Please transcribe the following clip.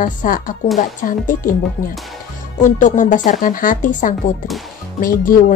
Merasa aku nggak cantik, imbuhnya. Untuk membesarkan hati sang putri, Maggie.